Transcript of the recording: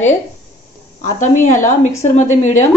आता मी ह्याला मिक्सरमध्ये मीडियम.